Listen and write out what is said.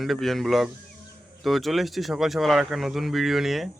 Pigeon blog. তো চলে এসেছি সকাল সকাল আর একটা নতুন ভিডিও নিয়ে।